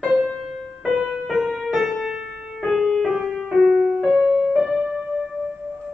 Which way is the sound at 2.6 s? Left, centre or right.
Centre.